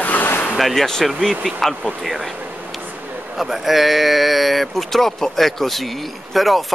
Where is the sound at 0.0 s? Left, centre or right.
Left.